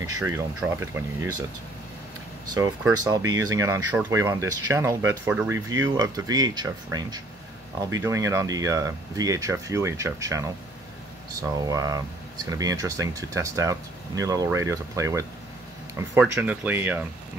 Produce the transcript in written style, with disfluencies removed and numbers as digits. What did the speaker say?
Make sure you don't drop it when you use it. So of course I'll be using it on shortwave on this channel, but for the review of the VHF range, I'll be doing it on the VHF UHF channel. So it's going to be interesting to test out a new little radio to play with. Unfortunately,